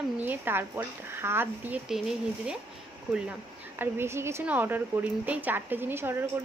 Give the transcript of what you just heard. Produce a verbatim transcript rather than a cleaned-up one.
নিয়ে তারপর হাত দিয়ে টেনে হিঁচড়ে খুললাম। আর বেশি কিছু না অর্ডার করিনি, তাই চারটে জিনিস অর্ডার করে।